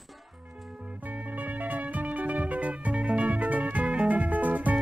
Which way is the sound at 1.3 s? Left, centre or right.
Right.